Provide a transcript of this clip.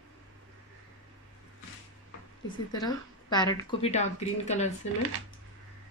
इसी तरह पैरेट को भी dark green colour से मैं।